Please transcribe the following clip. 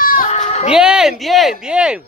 Bien, bien, bien.